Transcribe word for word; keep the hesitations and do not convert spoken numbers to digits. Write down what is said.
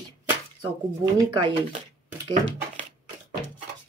Sau cu bunica ei, ok?